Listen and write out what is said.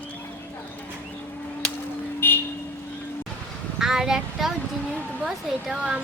আর একটাও জিনিস দেবো, সেটাও।